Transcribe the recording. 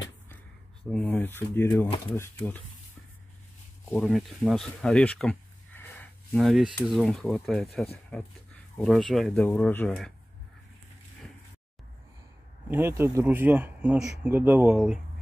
Становится дерево, растет. Кормит нас орешком. На весь сезон хватает от урожая до урожая. Это, друзья, наш годовалый.